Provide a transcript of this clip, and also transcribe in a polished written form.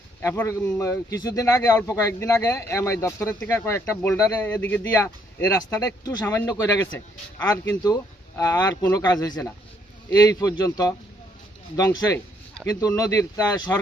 এরপর কিছুদিন আগে, অল্প কয়েকদিন আগে এমআই দপ্তরের থেকে কয়েকটা বোল্ডারে এদিকে দিয়া এই রাস্তাটা একটু সামান্য করে গেছে, আর কিন্তু আর কোনো কাজ হয়েছে না। এই পর্যন্ত ধ্বংসই। কিন্তু নদীর তা।